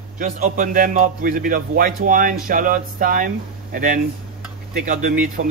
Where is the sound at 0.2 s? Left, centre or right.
Right.